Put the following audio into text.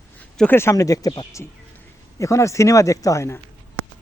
চোখের সামনে দেখতে পাচ্ছি। এখন আর সিনেমা দেখতে হয় না।